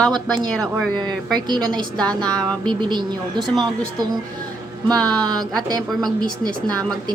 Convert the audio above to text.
Bawat banyera or per kilo na isda na bibili nyo. Doon sa mga gustong mag-attempt or mag-business na.